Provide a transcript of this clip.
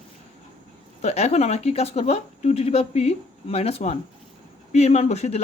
তো এখন আমরা কী কাজ করবো? Two to the power p minus one, p এর মান বসিয়ে দিলাম।